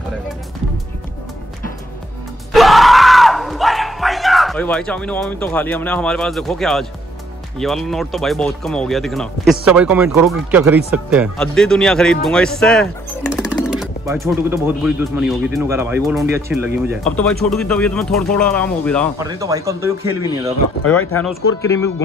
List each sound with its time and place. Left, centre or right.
2.5 s screaming: centre
7.5 s speech: centre
16.7 s speech: right
17.0 s speech: centre
19.1 s speech: centre
20.8 s speech: centre